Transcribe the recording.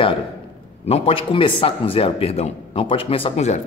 Não pode começar com zero, perdão. Não pode começar com zero.